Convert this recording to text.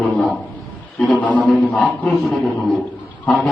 ಅಲ್ಲ, ಇದು ನನ್ನ ಮೇಲಿನ ಆಕ್ರೋಶದ ಗೆಲುವು. ಹಾಗಾಗಿ.